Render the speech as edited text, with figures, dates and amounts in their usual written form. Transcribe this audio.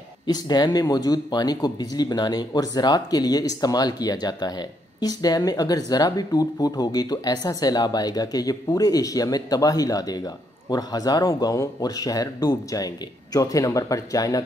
इस डैम में मौजूद पानी को बिजली बनाने और ज़राअत के लिए इस्तेमाल किया जाता है। इस डैम में अगर ज़रा भी टूट फूट होगी तो ऐसा सैलाब आएगा कि ये पूरे एशिया में तबाही ला देगा और हज़ारों गांव और शहर डूब जाएंगे। चौथे नंबर पर चाइना।